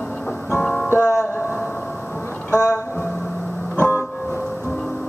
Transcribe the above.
Die.